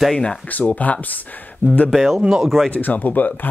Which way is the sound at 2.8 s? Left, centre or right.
Left.